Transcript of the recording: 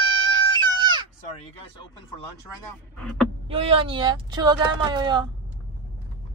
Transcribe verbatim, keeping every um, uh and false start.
Sorry, you guys open for lunch right now? 悠悠，你吃鹅肝吗？悠悠。